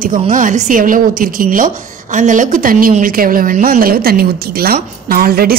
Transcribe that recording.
ஊற்றிக்கோங்க. அரிசி எவ்வளோ ஊற்றிருக்கீங்களோ அந்தளவுக்கு தண்ணி உங்களுக்கு எவ்வளோ வேணுமோ அந்தளவு தண்ணி ஊற்றிக்கலாம். நான் ஆல்ரெடி